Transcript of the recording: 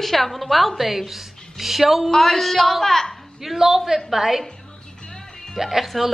Van de Wild Babes. Show, I love it. You love it, babe. Ja, echt heel leuk.